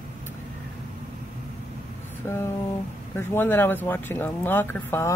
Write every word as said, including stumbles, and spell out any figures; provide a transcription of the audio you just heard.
So there's one that I was watching on Lockerfile.